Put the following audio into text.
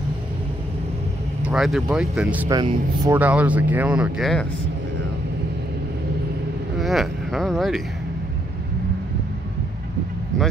Ride their bike than spend $4 a gallon of gas. You know? Look at that. Alrighty.